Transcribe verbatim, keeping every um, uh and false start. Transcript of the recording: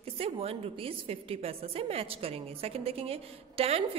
किससे? One rupees fifty पैसा से मैच करेंगे। सेकंड देखेंगे टेन।